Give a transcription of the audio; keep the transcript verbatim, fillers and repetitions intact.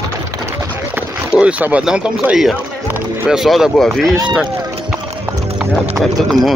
Hoje, sabadão, estamos aí, ó. Pessoal da Boa Vista. Já tá todo mundo.